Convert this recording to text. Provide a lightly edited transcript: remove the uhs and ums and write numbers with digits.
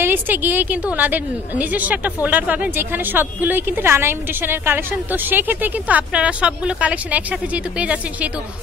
লিস্টে গিয়ে কিন্তু ওনাদের নিজস্ব একটা ফোল্ডার পাবেন, যেখানে সবগুলোই কিন্তু রানা ইমিটেশনের কালেকশন। তো সেক্ষেত্রে কিন্তু আপনারা সবগুলো কালেকশন একসাথে যেহেতু পেয়ে যাচ্ছেন, সেহেতু